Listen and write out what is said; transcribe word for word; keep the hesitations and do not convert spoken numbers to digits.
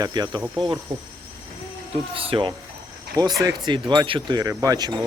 П'ятого поверху. Тут все. По секції два чотири бачимо.